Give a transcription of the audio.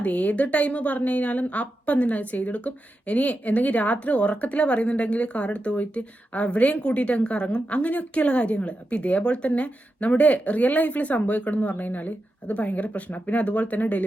അത് ഏത് ടൈം പറഞ്ഞു കഴിഞ്ഞാലും അപ്പം തന്നെ അത് ചെയ്തെടുക്കും. ഇനി എന്തെങ്കിലും രാത്രി ഉറക്കത്തിലാണ് പറയുന്നുണ്ടെങ്കിൽ കാറെടുത്ത് പോയിട്ട് അവിടെയും കൂട്ടിയിട്ട് അങ്ങ് കറങ്ങും. അങ്ങനെയൊക്കെയുള്ള കാര്യങ്ങൾ. അപ്പം ഇതേപോലെ തന്നെ നമ്മുടെ റിയൽ ലൈഫിൽ സംഭവിക്കണം എന്ന് പറഞ്ഞു കഴിഞ്ഞാൽ അത് ഭയങ്കര പ്രശ്നമാണ്. പിന്നെ അതുപോലെ തന്നെ.